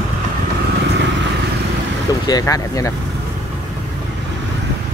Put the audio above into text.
Nói chung xe khá đẹp nha nè.